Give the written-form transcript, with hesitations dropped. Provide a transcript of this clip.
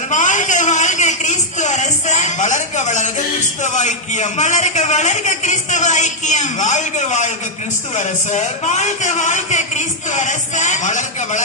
வாழ்க வாழ்க கிறிஸ்து அரசர். வளர்க வளர்க கிறிஸ்தவ ஐக்கியம். வளர்க வளர்க கிறிஸ்தவ ஐக்கியம். வாழ்க வாழ்க கிறிஸ்து அரசர். வாழ்க வாழ்க கிறிஸ்து அரசர். வளர்க.